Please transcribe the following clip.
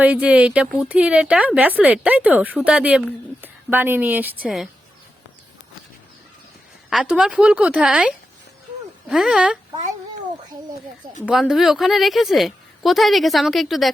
এই যে এটা পুঁথির এটা ব্রেসলেট, তাই তো? সুতা দিয়ে বানিয়ে নিয়ে এসছে। আর তোমার ফুল কোথায়? হ্যাঁ, বান্ধবী ওখানে রেখেছে। কোথায় রেখেছে আমাকে একটু।